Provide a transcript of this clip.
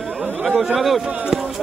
À gauche, à gauche.